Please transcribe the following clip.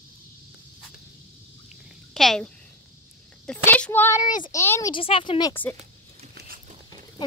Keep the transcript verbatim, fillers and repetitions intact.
Okay, the fish water is in, we just have to mix it. And